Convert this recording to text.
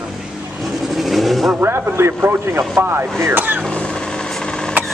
We're rapidly approaching a 5 here.